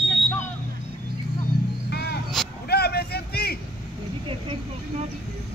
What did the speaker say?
Udah, main safety.